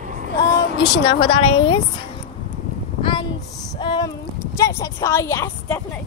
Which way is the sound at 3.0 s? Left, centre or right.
Centre.